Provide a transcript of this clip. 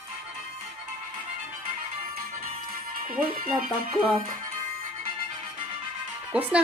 Вкусно-то как. Вкусно?